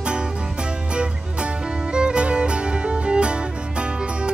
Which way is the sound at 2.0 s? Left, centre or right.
Right.